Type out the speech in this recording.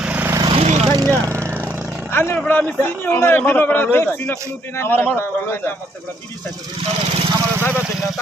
বিড়ি খাই না। আনের বড় আমি চিনিও না, একদিনও বড় দেখছি না কোনোদিন। আমার মাথা লয়ে যায়। আমার বড় বিড়ি খাইতেছে, আমার যাইবার দিন না।